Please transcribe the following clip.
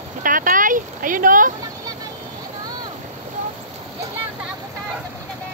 Si tatay, ayun oh. Yan lang, sa Agusan.